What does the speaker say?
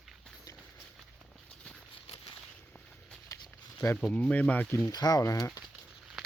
แฟนผมไม่มากินข้าวนะฮะ